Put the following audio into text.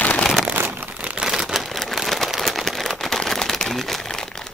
8.